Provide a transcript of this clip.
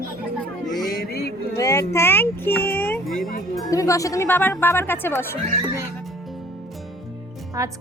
Very good. Thank you. Very good. তুমি বসো, তুমি বাবার কাছে বসো। আজ।